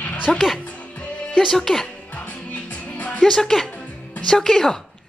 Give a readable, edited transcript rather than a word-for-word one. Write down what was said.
Sjokki! Ja, Sjokki! Ja, Sjokki! Sjokki, jo!